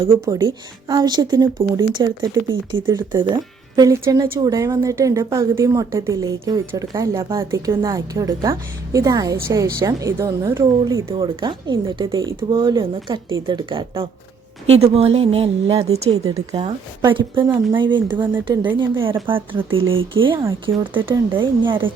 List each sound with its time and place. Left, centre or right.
0.0 s a woman's voice: centre
19.8 s speech: right
20.1 s a woman's voice: centre